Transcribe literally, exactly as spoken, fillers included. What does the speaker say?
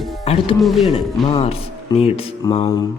അടുത്ത മൂവിയാണ് Mars needs mom.